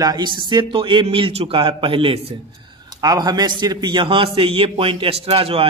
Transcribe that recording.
इससे तो ए मिल चुका है पहले से, अब हमें सिर्फ यहाँ से ये पॉइंट एक्स्ट्रा जो।